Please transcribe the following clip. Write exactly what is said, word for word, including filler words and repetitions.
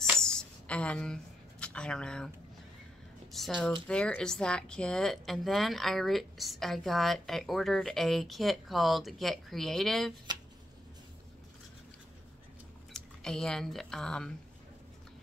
And I don't know. So there is that kit. And then I, re I got, I ordered a kit called Get Creative. And um,